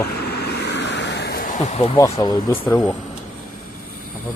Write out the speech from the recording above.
Бабахало і без тривог.